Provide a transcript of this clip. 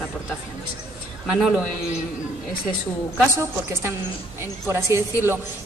Aportaciones. Manolo, ese es su caso, porque están, por así decirlo,